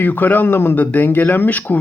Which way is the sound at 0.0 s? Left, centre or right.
Left.